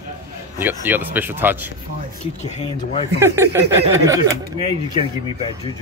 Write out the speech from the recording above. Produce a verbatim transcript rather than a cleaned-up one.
You got you got the special touch. Five. Get your hands away from it. You're just, now you're going to give me bad juju.